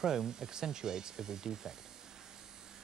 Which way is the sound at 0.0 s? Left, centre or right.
Centre.